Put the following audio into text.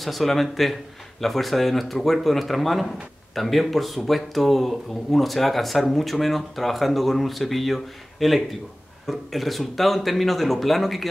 Usa solamente la fuerza de nuestro cuerpo, de nuestras manos. También, por supuesto, uno se va a cansar mucho menos trabajando con un cepillo eléctrico. El resultado en términos de lo plano que queda.